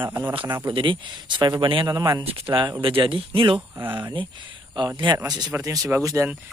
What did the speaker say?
Anwar akan upload. Jadi supaya perbandingan teman-teman, setelah udah jadi ini loh. Nah, ini lihat masih seperti masih bagus dan